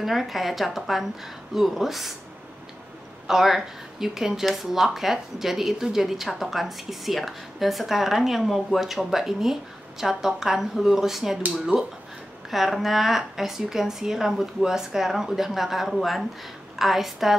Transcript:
Kayak catokan lurus, or you can just lock it, jadi itu jadi catokan sisir. Dan sekarang yang mau gue coba ini catokan lurusnya dulu, karena as you can see, rambut gue sekarang udah nggak karuan. I style.